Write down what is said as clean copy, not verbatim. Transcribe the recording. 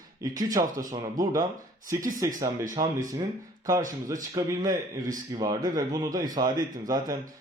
2-3 hafta sonra buradan 8.85 hamlesinin karşımıza çıkabilme riski vardı ve bunu da ifade ettim. Zaten.